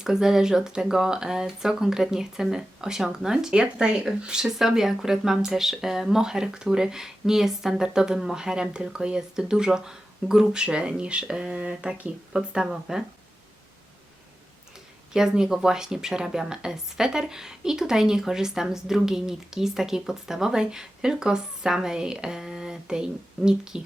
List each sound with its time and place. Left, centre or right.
0.0 s speech: centre
15.1 s speech: centre